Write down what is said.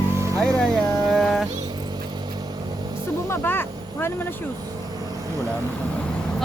Hi, Raya! Gusto bumaba. Kuha naman na shoes. Ay, wala mo siyang ano.